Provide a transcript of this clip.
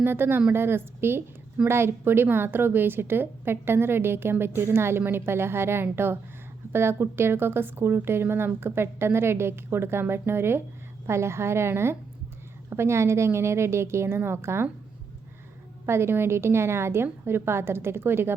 ഇന്നത്തെ നമ്മുടെ റെസിപ്പി നമ്മുടെ അരിപ്പൊടി മാത്രം ഉപയോഗിച്ചിട്ട് പെട്ടെന്ന് റെഡിയാക്കാൻ പറ്റിയൊരു 4 മണി പലഹാരമാണ് കേട്ടോ. അപ്പോൾ ആ കുട്ടികൾക്കൊക്കെ സ്കൂൾ വിട്ട് വരുമ്പോൾ നമുക്ക് പെട്ടെന്ന് റെഡിയാക്കി കൊടുക്കാൻ പറ്റുന്ന ഒരു പലഹാരമാണ്. അപ്പോൾ ഞാനിത് എങ്ങനെ റെഡിയാക്കിയെന്ന് നോക്കാം. അപ്പോൾ അതിന് വേണ്ടിയിട്ട് ഞാൻ ആദ്യം ഒരു പാത്രത്തിലേക്ക് ഒരു കപ്പ്